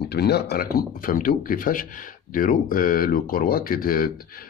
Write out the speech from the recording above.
نتمنى راكم فهمتوا كيفاش ديروا le courroie كي.